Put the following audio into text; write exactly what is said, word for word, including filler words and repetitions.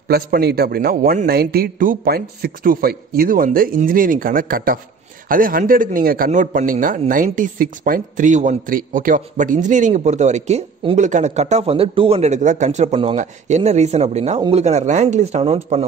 Plus பண்ணிட்டு அப்படின்னா one ninety two point six two five. இது வந்து இன்ஜினியரிங்கான கட் ஆஃப். அதே ஹண்ட்ரடுக்கு நீங்கள் கன்வெர்ட் பண்ணிங்கன்னா ninety six point three one three, ஓகேவா? பட் இன்ஜினியரிங்கை பொறுத்த வரைக்கும் உங்களுக்கான கட் ஆஃப் வந்து டூ ஹண்ட்ரடுக்கு தான் கன்சிடர் பண்ணுவாங்க. என்ன ரீசன் அப்படின்னா உங்களுக்கான rank list announce பண்ண.